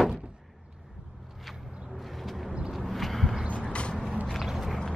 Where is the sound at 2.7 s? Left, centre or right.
Centre.